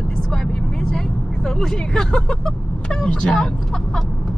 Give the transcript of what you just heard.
Describe image ấy, giống gì không? Y chang.